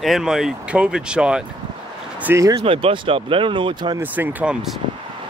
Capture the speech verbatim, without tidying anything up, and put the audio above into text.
And my COVID shot. See, here's my bus stop, but I don't know what time this thing comes.